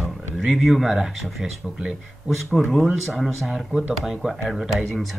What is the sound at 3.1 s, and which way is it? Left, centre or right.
Speech, centre.